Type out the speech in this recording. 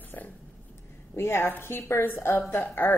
We have Keepers of the Earth.